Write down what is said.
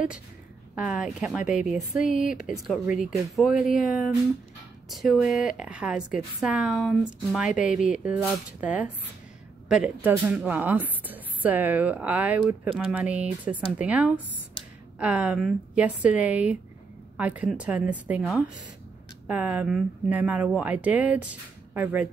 It kept my baby asleep. It's got really good volume to it. It has good sounds. My baby loved this, but it doesn't last. So I would put my money to something else. Yesterday, I couldn't turn this thing off. No matter what I did. I read